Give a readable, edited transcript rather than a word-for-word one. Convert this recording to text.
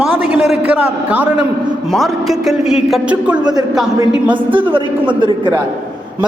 பாதையில் இருக்கிறார். காரணம், மார்க்க கல்வியை கற்றுக்கொள்வதற்காக வேண்டி மஸ்ஜித் வரைக்கும் வந்திருக்கிறார்.